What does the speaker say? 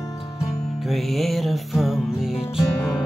Created from eternity.